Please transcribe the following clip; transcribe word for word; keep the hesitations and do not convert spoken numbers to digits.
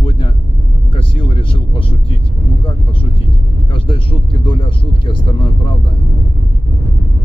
Сегодня косил, решил пошутить. Ну как пошутить? В каждой шутке доля шутки, остальное правда.